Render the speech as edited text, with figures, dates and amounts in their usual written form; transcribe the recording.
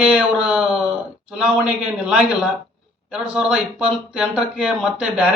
ಅವರು ಚುನಾವಣೆಗೆ ನಿಲ್ಲಂಗಿಲ್ಲ. 2028ಕ್ಕೆ ಮತ್ತೆ ಬೇರೆ.